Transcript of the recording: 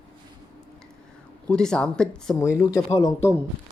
คู่ที่ 3 เพชรสมุยลูกเจ้าพ่อลงต้ม